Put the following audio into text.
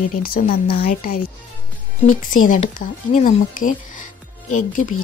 ഇൻഗ്രീഡിയൻസും നന്നായിട്ട് മിക്സ് ചെയ്തെടുക്കാം. ഇനി നമുക്ക് എഗ്ഗ് ബീറ്റ്.